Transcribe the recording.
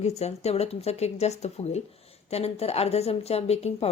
घेचाल तेवढा तुमचा केक जास्त फुगेल. त्यानंतर अर्धा चमचा बेकिंग पावडर.